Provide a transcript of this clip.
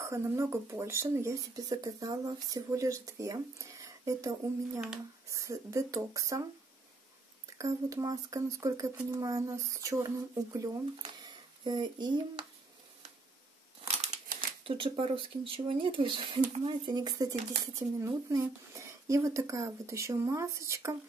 Намного больше, но я себе заказала всего лишь две. Это у меня с детоксом. Такая вот маска, насколько я понимаю, она с черным углем. И тут же по-русски ничего нет, вы же понимаете. Они, кстати, 10-минутные. И вот такая вот еще масочка.